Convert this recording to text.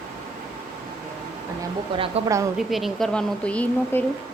અને આ બપોર આ કપડાનું રિપેરિંગ કરવાનું તો એ ન કર્યું.